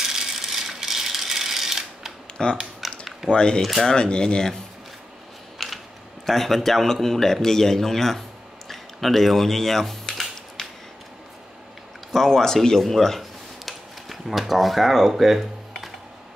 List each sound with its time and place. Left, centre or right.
0.0 s rattle: centre
2.4 s speech: left
2.8 s typing: centre
3.3 s speech: left
5.6 s a sound: centre
6.2 s speech: centre
12.1 s speech: centre
12.6 s a sound: centre